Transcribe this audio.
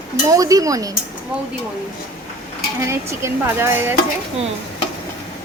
মৌদিমণি। মৌদিমণি। এখানে চিকেন ভাজা হয়ে গেছে। হুম।